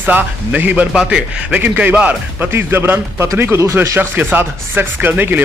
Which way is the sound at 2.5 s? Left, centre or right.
Right.